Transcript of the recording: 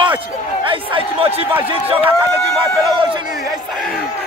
É isso aí que motiva a gente a jogar cada demais pela Lojueli. É isso aí.